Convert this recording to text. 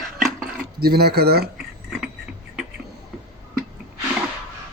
Dibine kadar.